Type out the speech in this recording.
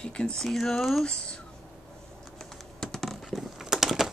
You can see those.